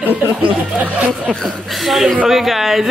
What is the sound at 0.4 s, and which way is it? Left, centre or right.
Speech, right.